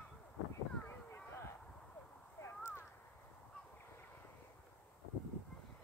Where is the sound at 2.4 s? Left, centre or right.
Left.